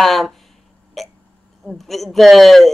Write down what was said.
The